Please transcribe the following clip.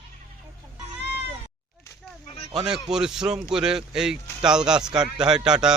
অনেক পরিশ্রম করে এই তাল গাছ কাটতে হয়। টাটা।